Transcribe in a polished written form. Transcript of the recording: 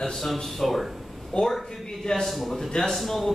of some sort. Or it could be a decimal, but the decimal will